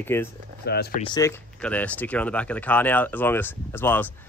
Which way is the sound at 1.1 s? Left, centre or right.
Centre.